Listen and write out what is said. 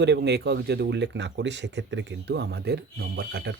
এবং একক যদি উল্লেখ না করি সেক্ষেত্রে কিন্তু আমাদের নম্বর কাটার।